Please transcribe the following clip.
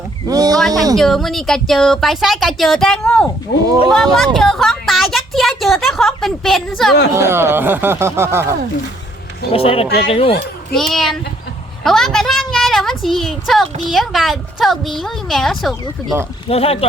มื้อก่อนถ้าเจอมื้อนี้ก็เจอไปใช้ก็เจอแต่งู บ่เจอของตายจักเที่ยเจอแต่ของเป็นๆส่วนนี้ ไม่ใช่กับเจอกันงู แม่นเพราะว่าไปทางไงแล้วมันสิโชคดีมันก็โชคดีอยู่อีแม่ก็โชคอยู่ผู้เดียว แล้วถ้า